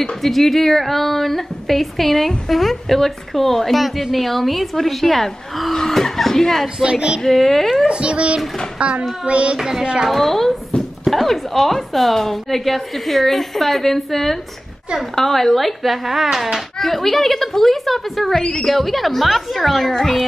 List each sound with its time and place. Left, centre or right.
0.2 s a woman's voice: centre
6.8 s a child's voice: right
7.2 s a child's voice: centre
7.9 s a child's voice: right
9.6 s speech: centre
10.0 s a woman's voice: centre
18.4 s a woman's voice: left
18.7 s a woman's voice: centre